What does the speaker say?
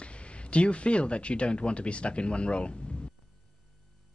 Do you feel that you don't want to be stuck in one role?